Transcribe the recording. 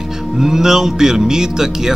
Não permita que